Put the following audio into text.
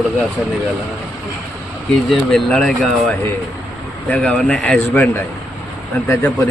तोडगा असा निघाला की जे वेल्हाळे गाव आहे त्या गावांना ॲशबँड आहे आणि त्याच्या.